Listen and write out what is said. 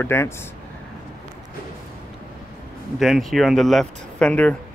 Dents. Then here on the left fender,